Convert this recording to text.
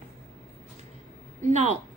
No.